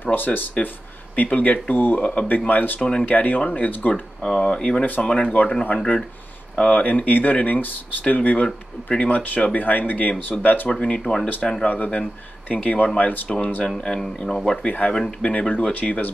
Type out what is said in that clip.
Process. If people get to a big milestone and carry on, it's good. Even if someone had gotten 100 in either innings, still we were pretty much behind the game. So that's what we need to understand rather than thinking about milestones and what we haven't been able to achieve as.